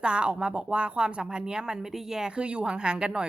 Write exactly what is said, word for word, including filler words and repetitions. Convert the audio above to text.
ตาร์ออกมาบอกว่าความสัมพันธ์เนี้ยมันไม่ได้แย่คืออยู่ห่างๆกันหน่อย